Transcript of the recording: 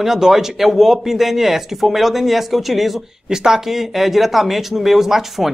Android é o OpenDNS, que foi o melhor DNS que eu utilizo, está aqui diretamente no meu smartphone.